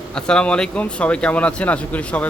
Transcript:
আসসালামু আলাইকুম, সবাই কেমন আছেন? আশা করি সবাই।